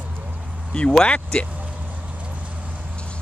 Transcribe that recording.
He whacked it.